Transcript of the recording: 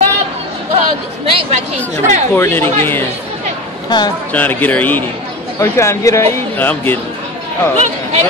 I'm recording it again. Huh? Trying to get her eating. Oh, you trying to get her eating? I'm getting it. Oh.